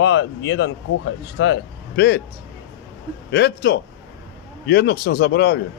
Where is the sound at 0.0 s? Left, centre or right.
Left.